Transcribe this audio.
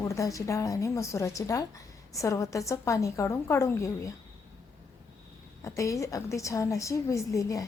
उडदाची डाळ आणि मसुराची डाळ सर्व त्याचं पाणी काढून काढून घेऊया. आता ही अगदी छान अशी भिजलेली आहे.